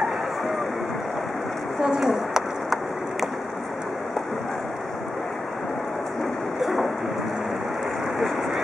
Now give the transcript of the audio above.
30 all.